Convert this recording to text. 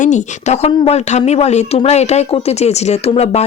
তখন ঠাম্মি বলে, তোমরা এটাই করতে চেয়েছিলে, তোমরা।